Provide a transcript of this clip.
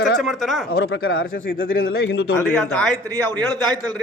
ಚರ್ಚೆ ಮಾಡ್ತಾರಾ? ಅವರ ಪ್ರಕಾರ RSS ಇದ್ದದ್ರಿಂದಲೇ ಹಿಂದುತ್ವ ಅಲ್ರಿ, ಅದು ಆಯ್ತ್ರಿ, ಅವ್ರು ಹೇಳ್ದ ಆಯ್ತಲ್ರಿ.